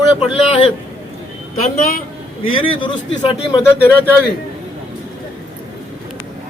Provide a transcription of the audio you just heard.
पडल्या आहेत, त्यांना विहिरी दुरुस्तीसाठी मदत देण्यात यावी.